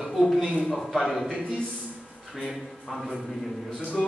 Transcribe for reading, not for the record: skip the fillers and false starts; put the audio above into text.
The opening of Paleotethys, 300 million years ago.